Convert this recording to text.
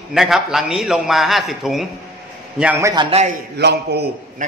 นะครับหลังนี้ลงมา50ถุง ยังไม่ทันได้ลองปูนะ